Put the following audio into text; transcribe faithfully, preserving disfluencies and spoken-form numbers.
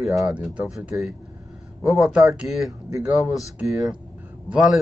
Então fiquei. Vou botar aqui, digamos que. Vale.